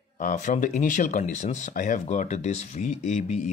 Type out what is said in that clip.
From the initial conditions, I have got this VAB.